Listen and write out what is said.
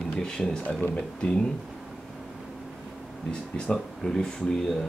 Injection is ivermectin. This is not really fully.